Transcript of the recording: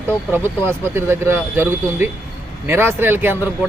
ప్రభుత్వ ఆసుపత్రి దగ్గర జరుగుతుంది. నిరాశ్రయాల కేంద్రం కూడా.